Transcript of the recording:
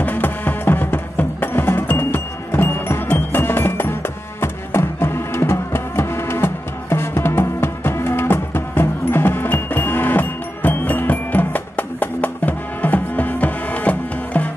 (no speech)